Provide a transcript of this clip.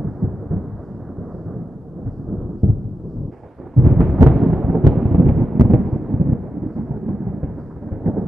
(no speech)